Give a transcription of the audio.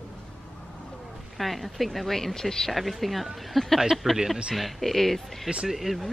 Right, I think they're waiting to shut everything up. That is brilliant, isn't it? It is. It's a